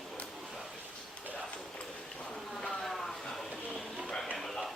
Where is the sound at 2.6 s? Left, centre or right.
Centre.